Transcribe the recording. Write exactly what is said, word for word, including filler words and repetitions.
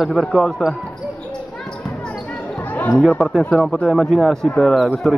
Per Costa, miglior partenza non poteva immaginarsi per questo.